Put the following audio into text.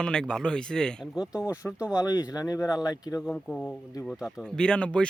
অনেক ভালো হয়েছে। গত বছর তো ভালোই হয়েছিল, এবার আল্লাহ কিরকম দিব তা তো। 92।